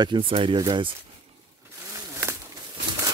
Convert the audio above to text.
Back inside here, guys.